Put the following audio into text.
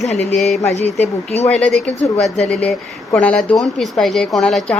झालेली आहे. माझी इथे बुकिंग व्हायला देखील सुरुवात झालेली आहे. कोणाला 2 पीस पाहिजे, कोणाला 4.